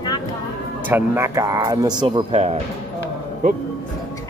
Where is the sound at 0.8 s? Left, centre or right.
Centre.